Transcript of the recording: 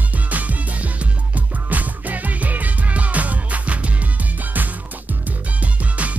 (no speech)